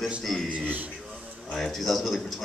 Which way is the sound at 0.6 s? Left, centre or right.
Right.